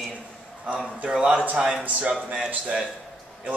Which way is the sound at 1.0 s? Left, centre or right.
Centre.